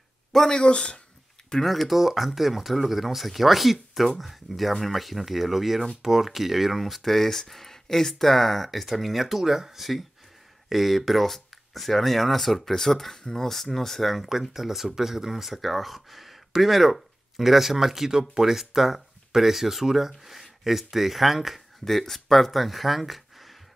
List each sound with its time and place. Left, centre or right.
0.5 s speech: left
1.6 s speech: centre
7.0 s speech: centre
21.8 s speech: centre